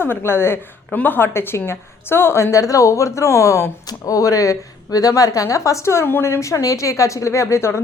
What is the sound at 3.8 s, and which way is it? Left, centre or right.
Speech, left.